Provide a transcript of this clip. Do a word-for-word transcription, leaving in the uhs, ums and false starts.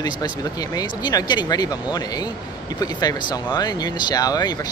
Supposed to be looking at me. You know, getting ready by morning, you put your favorite song on and you're in the shower, you brush.